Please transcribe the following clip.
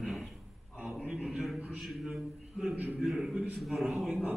우리 문제를 풀 수 있는 그런 준비를 어디선가를 하고 있나?